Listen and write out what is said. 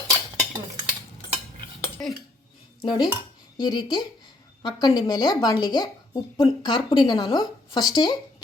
ನೋಡಿ, ಈ ರೀತಿ ಹಾಕ್ಕೊಂಡ ಮೇಲೆ ಬಾಣಲಿಗೆ ಉಪ್ಪು ಖಾರ ಪುಡಿನ ನಾನು ಫಸ್ಟೇ.